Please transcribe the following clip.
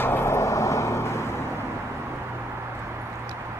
(no speech)